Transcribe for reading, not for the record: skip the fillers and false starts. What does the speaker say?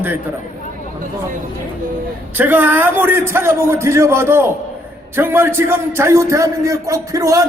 있더라고요. 제가 아무리 찾아보고 뒤져봐도 정말 지금 자유 대한민국에 꼭 필요한.